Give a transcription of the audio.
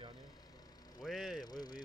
Oui.